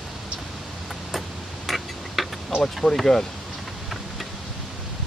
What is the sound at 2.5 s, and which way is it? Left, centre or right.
Speech, right.